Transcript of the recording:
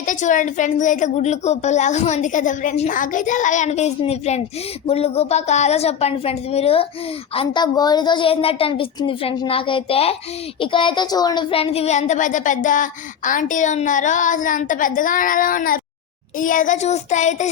అయితే చూడండి ఫ్రెండ్స్, అయితే గుడ్లు కూపలాగా ఉంది కదా ఫ్రెండ్స్. నాకైతే అలాగే అనిపిస్తుంది ఫ్రెండ్స్. గుడ్లు కూప కాదో చెప్పండి ఫ్రెండ్స్ మీరు. అంతా గోల్డ్తో చేసినట్టు అనిపిస్తుంది ఫ్రెండ్స్ నాకైతే. ఇక్కడైతే చూడండి ఫ్రెండ్స్, ఇవి ఎంత పెద్ద పెద్ద ఆంటీలు ఉన్నారో, అసలు అంత పెద్దగా అలా ఉన్నారు. రియల్గా చూస్తే అయితే.